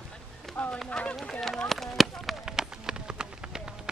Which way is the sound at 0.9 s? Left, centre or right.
Centre.